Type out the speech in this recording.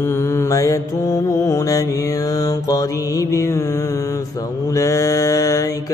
ثم يتوبون من قريب فأولئك.